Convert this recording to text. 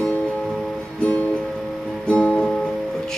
But